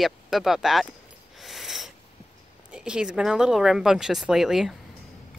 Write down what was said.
Yep, about that. He's been a little rambunctious lately.